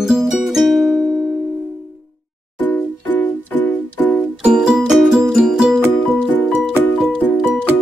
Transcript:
(no speech)